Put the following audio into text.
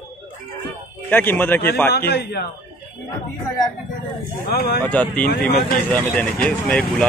क्या कीमत रखी है पार्ट की? अच्छा, 3 फीमेल 30,000 में देने की है। इसमें एक गुलाब।